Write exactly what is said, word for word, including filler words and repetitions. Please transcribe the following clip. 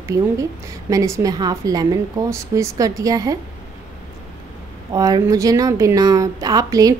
पीऊँगी। मैंने इसमें half lemon को स्क्वीज़ कर दिया है और मुझे ना बिना आप प्लेन।